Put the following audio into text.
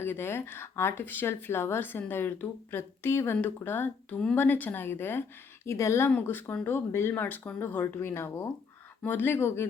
ಆಗಿದೆ. ಆರ್ಟಿಫಿಷಿಯಲ್ ಫ್ಲವರ್ಸಿಂದ ಹಿಡಿದು ಪ್ರತಿಯೊಂದು ಕೂಡ ತುಂಬಾ ಚೆನ್ನಾಗಿದೆ. ಇದೆಲ್ಲ ಮುಗಿಸ್ಕೊಂಡು ಬಿಲ್ ಮಾಡಿಸ್ಕೊಂಡು ಹೊರಟ್ವಿ ನಾವು. ಮೊದಲಿಗೆ ಹೋಗಿದ್ದು.